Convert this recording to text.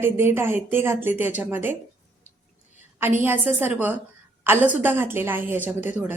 देठ आहे ते घातले त्याच्यामध्ये आणि हे असं सर्व आलंसुद्धा घातलेलं आहे याच्यामध्ये थोडं.